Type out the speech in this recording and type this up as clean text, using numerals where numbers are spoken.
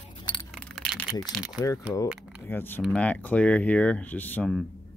Take some clear coat. I got some matte clear here, just some